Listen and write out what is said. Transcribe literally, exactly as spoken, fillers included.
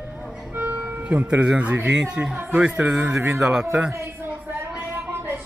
Aqui um trezentos e vinte, dois trezentos e vinte da Latam.